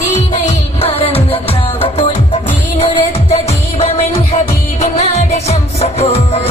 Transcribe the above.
മദീനയിൽ പറന്ന് പ്രാവ് പോൽ ദീനുരത്ത ദീപമെൻ ഹബീബിൻ നാട് ശംസ് പോൽ.